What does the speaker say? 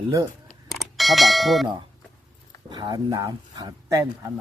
เลอะ พระบาทโคเนาะ ผาหนามผาแต้นผาห